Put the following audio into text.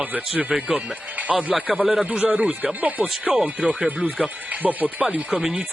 Czy wygodne. A dla kawalera duża rózga, bo pod szkołą trochę bluzga, bo podpalił komienicę.